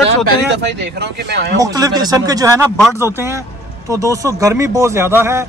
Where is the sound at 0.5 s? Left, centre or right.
Right.